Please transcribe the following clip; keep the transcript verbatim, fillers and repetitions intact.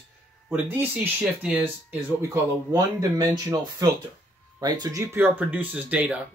What a D C shift is, is what we call a one-dimensional filter, right? So G P R produces data.